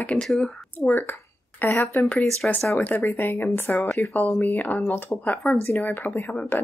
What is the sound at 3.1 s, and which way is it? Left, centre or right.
Speech, left.